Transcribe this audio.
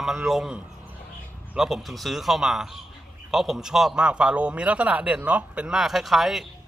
มันลง แล้วผมถึงซื้อเข้ามา เพราะผมชอบมากฟาโรห์มีลักษณะเด่นเนาะเป็นหน้าคล้าย